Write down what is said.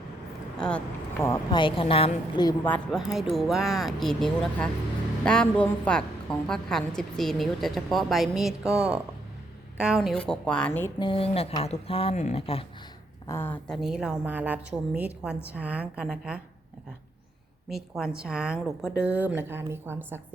ขออภัยค่ะน้ำลืมวัดว่าให้ดูว่ากี่นิ้วนะคะ ด้ามรวมฝักของพระขัน 14 นิ้วจะเฉพาะใบมีดก็ 9 นิ้วกว่าๆนิดนึงนะคะ ทุกท่านนะคะ ตอนนี้เรามารับชมมีดควานช้างกันนะคะ มีดควานช้างหลวงพ่อเดิมนะคะ มีความศักดิ์